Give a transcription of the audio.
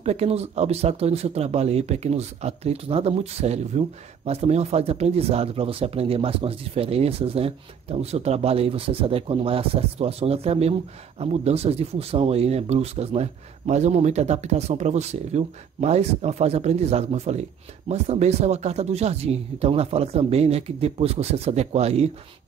Pequenos obstáculos aí no seu trabalho aí, pequenos atritos, nada muito sério, viu? Mas também é uma fase de aprendizado, para você aprender mais com as diferenças, né? Então, no seu trabalho aí, você se adequando mais a essas situações, até mesmo a mudanças de função aí, né? Bruscas, né? Mas é um momento de adaptação para você, viu? Mas é uma fase de aprendizado, como eu falei. Mas também saiu a carta do jardim. Então, ela fala também, né, que depois que você se adequar aí,